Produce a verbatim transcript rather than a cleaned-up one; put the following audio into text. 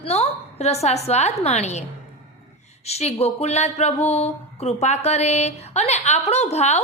રસાસ્વાદ માણીએ. શ્રી ગોકુલનાથ પ્રભુ કૃપા કરે અને આપણો ભાવ.